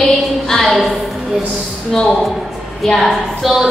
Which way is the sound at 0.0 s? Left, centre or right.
Centre.